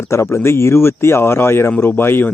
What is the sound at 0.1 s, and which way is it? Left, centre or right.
Speech, left.